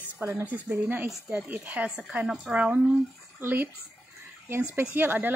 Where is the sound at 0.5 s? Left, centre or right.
Right.